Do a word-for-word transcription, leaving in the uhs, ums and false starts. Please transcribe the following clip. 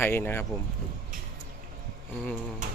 ทยนะครับผม อืม